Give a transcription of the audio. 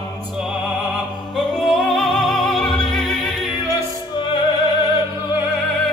Guardi le stelle.